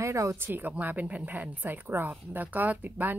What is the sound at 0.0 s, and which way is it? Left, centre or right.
Speech, right.